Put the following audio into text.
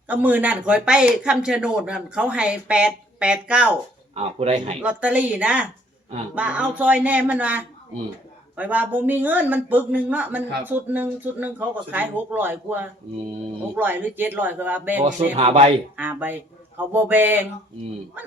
ก็มือนั่นข่อยไปคำชะโนดนั่นเขาให้889 อ้าวผู้ใดให้ ลอตเตอรี่นะ อ่า มาเอาซอยแน่มันว่า อืม ข่อยว่าบ่มีเงินมันปึกหนึ่งเนาะมัน ครับ สุดหนึ่งสุดหนึ่งเขาก็ขาย600กว่า อืม 600หรือ700ก็ว่าแบ่ง โอ้สุดหาใบ หาใบ เขาบ่แบ่ง อืม มัน